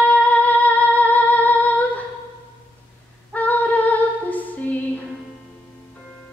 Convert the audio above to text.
Out of the sea.